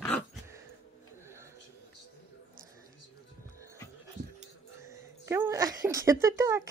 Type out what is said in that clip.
Go on, get the duck.